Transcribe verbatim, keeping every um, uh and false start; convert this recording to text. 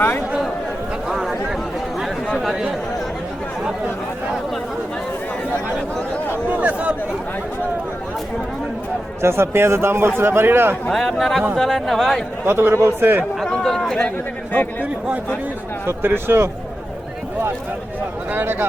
চাচা, পেঁয়াজের দাম বলছে ব্যাপারীরা? ভাই, আপনার আগুন জ্বালান না ভাই। কত করে বলছে? আগুন জ্বলছে। ছত্রিশশো।